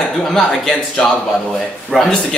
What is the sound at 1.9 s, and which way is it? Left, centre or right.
Speech, centre.